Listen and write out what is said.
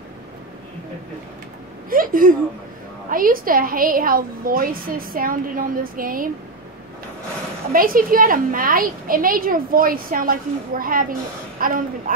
Oh my God. I used to hate how voices sounded on this game. Basically, if you had a mic, it made your voice sound like you were having, I don't even,